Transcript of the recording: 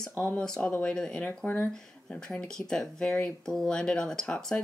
Almost all the way to the inner corner, and I'm trying to keep that very blended on the top side.